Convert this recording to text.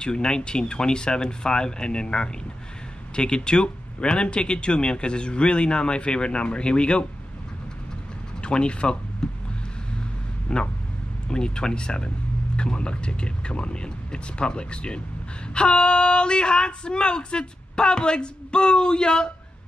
2, 19, 27, 5, and a 9. Ticket 2. Random ticket 2, man, because it's really not my favorite number. Here we go. 24. No, we need 27. Come on, luck ticket. Come on, man. It's Publix, dude. Holy hot smokes, it's Publix. Booyah!